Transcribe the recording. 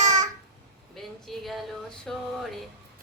বেঞ্চি গেল সরে।